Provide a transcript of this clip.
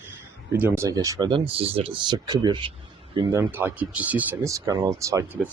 Videomuza geçmeden sizler sıkı bir gündem takipçisiyseniz kanalı takip.